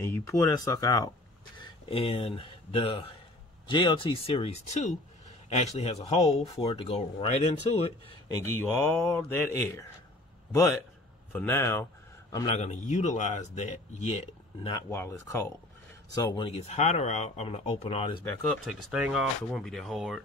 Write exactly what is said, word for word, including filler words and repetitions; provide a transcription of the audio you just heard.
And you pull that sucker out, and the J L T Series two actually has a hole for it to go right into it and give you all that air. But for now, I'm not gonna utilize that yet, not while it's cold. So when it gets hotter out, I'm gonna open all this back up, take this thing off. It won't be that hard.